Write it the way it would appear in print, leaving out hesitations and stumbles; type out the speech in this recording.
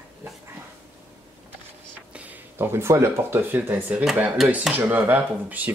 Donc une fois le porte-filtre inséré, ben là ici je mets un verre pour que vous puissiez